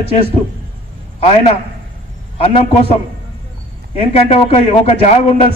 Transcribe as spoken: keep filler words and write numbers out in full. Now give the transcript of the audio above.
చేస్తూ ఆయన అన్నం కోసం, ఎందుకంటే ఒక ఒక జాగ ఉండదు.